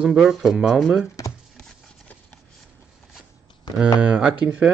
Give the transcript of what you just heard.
Rosenberg from Malmö. Akinfeev.